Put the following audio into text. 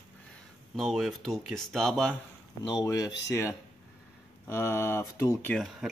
Новые втулки стаба, новые все втулки.